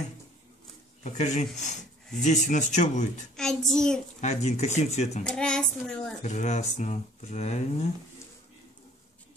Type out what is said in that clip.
Покажи. Здесь у нас что будет? Один. Один. Каким цветом? Красного. Красного. Правильно.